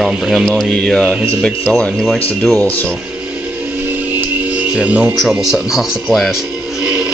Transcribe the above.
Problem for him though, he's a big fella and he likes to duel, so should have no trouble setting off the Clash.